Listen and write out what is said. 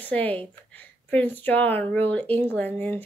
Safe. Prince John ruled England in